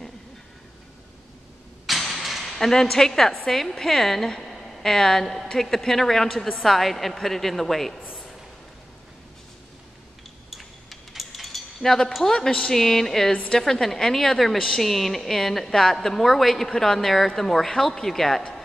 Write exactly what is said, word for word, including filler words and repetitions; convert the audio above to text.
And then take that same pin and take the pin around to the side and put it in the weights. Now the pull-up machine is different than any other machine in that the more weight you put on there, the more help you get.